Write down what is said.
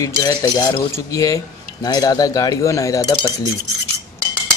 जो है तैयार हो चुकी है, ना ही ज़्यादा गाढ़ी हो ना ही ज़्यादा पतली।